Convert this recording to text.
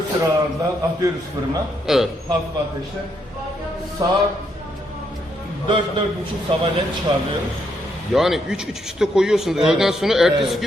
Sıralarda atıyoruz fırına. Evet. Hafif ateşte. Saat 4-4.30 sabahleyin çıkarıyoruz. Yani 3-3.30'da koyuyorsunuz. Öğleden sonra ertesi gün.